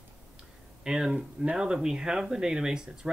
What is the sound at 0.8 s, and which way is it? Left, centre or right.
Speech, centre.